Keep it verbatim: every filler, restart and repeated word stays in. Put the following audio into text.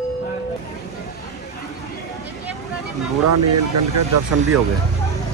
बूढ़ा नीलकंठ के दर्शन भी हो गए।